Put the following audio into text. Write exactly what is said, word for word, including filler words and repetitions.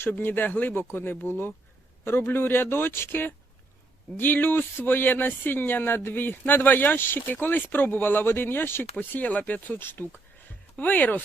Щоб ніде глибоко не було. Роблю рядочки, ділю своє насіння на дві, на два ящики. Колись пробувала в один ящик, посіяла п'ятсот штук. Виросло.